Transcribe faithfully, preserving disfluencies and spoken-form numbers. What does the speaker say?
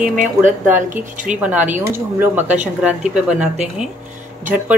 ये मैं उड़द दाल की खिचड़ी बना रही हूँ जो हम लोग मकर संक्रांति पे बनाते हैं। झटपट।